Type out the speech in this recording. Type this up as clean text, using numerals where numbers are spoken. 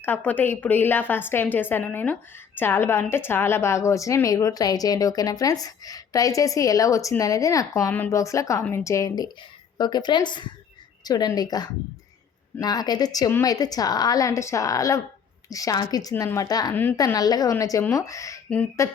కాకపోతే ఇప్పుడు ఇలా ఫస్ట్ టైం చేశాను నేను. చాలా బాగుంటే చాలా బాగా వచ్చినాయి. మీరు కూడా ట్రై చేయండి, ఓకేనా ఫ్రెండ్స్. ట్రై చేసి ఎలా వచ్చింది అనేది నాకు కామెంట్ బాక్స్లో కామెంట్ చేయండి. ఓకే ఫ్రెండ్స్, చూడండి ఇక నాకైతే చెమ్ము అయితే చాలా అంటే చాలా షాక్ ఇచ్చిందనమాట. అంత నల్లగా ఉన్న చెమ్ము ఇంత.